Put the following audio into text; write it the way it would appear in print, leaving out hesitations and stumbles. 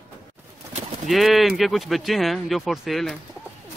ये इनके कुछ बच्चे हैं जो फॉर सेल हैं।